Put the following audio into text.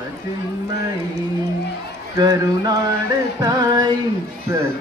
ಚಿನ್ಮಯಿ ಕರುನಾಡ ತಾಯಿ.